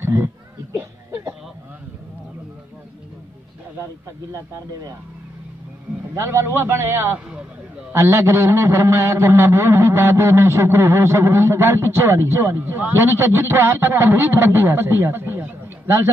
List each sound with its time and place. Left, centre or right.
0.0 s speech: right
6.1 s a man's voice: right